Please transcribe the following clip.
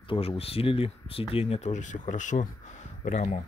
Тоже усилили сиденье, тоже все хорошо. Раму.